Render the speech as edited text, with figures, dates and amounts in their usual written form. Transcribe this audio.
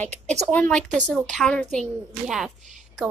It's on like this little counter thing we have.